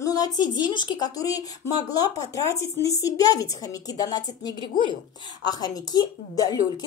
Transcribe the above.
Ну, на те денежки, которые могла потратить на себя, ведь хомяки донатят не Григорию, а хомяки да Лёльке.